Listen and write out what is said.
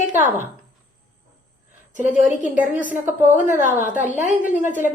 ആവാം, ചില ജോലിക്ക് ഇന്റർവ്യൂസിനൊക്കെ പോകുന്നതാവാം. അതല്ല എങ്കിൽ നിങ്ങൾ ചില